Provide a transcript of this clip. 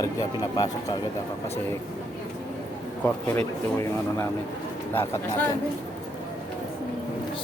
Kaya pinapasok agad ako kasi corporate yung ano namin, lakad natin.